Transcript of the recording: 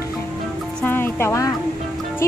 ใช่แต่ว่าที่